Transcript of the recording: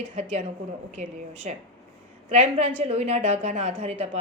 હત્યાનો ગુનો ઉકેલ્યો છે. ક્રાઇમ બ્રાન્ચે લોહીના ડાઘાના આધારે તપાસ.